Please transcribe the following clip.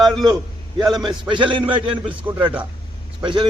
ఇవాళ మేము special invite అని పిలుచుకుంటారట. స్పెషల్.